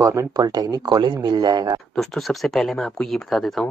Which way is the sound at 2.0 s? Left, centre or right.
Centre.